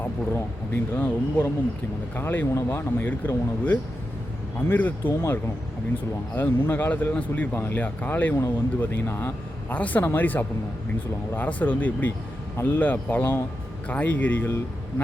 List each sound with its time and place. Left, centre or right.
0.7 s speech: left
6.3 s speech: left
7.5 s speech: left
7.8 s speech: left
9.6 s speech: centre